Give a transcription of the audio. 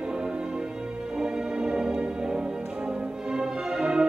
(no speech)